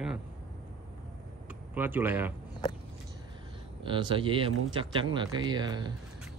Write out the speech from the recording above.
Flatulè. Sở dĩ em muốn chắc chắn là cái.